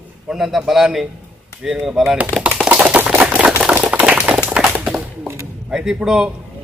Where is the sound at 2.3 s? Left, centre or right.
Left.